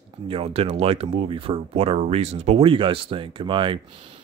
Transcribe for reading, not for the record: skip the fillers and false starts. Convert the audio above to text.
you know, didn't like the movie for whatever reasons. But what do you guys think? Am I